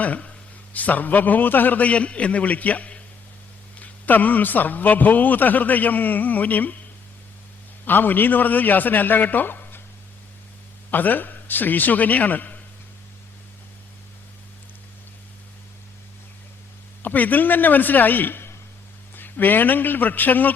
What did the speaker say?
സർവഭൂതഹൃദയൻ എന്ന് വിളിക്കുക. തം സർവഭൂതഹൃദയം മുനിം. ആ മുനി എന്ന് പറഞ്ഞത് വ്യാസനല്ല കേട്ടോ, അത് ശ്രീശുകനെയാണ്. അപ്പൊ ഇതിൽ തന്നെ മനസ്സിലായി, വേണമെങ്കിൽ വൃക്ഷങ്ങൾ.